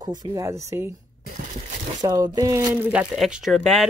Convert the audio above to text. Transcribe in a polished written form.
Cool for you guys to see. So then we got the extra battery.